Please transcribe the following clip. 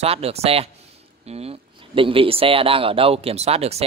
Soát được xe. Định vị xe đang ở đâu, kiểm soát được xe.